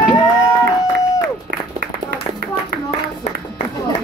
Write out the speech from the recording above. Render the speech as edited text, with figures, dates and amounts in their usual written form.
That's fucking awesome.